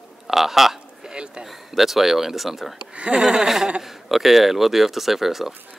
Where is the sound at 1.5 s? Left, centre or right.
Centre.